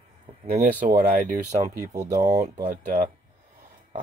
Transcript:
And this is what I do. Some people don't, but